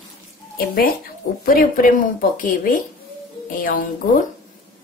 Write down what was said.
ଏବେ ଉପରେ ଉପରେ ମୁଁ ପକେଇବି ଏଇ ଅଙ୍ଗୁର।